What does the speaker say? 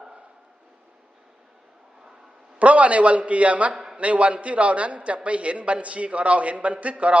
เพราะว่าในวันกิยามะฮ์ในวันที่เรานั้นจะไปเห็นบัญชีของเราเห็นบันทึกของเรา